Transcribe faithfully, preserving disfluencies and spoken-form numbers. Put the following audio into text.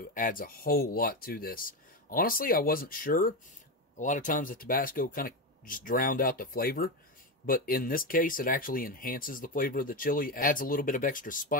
Adds a whole lot to this. Honestly, I wasn't sure. A lot of times the Tabasco kind of just drowned out the flavor, but in this case, it actually enhances the flavor of the chili, adds a little bit of extra spice.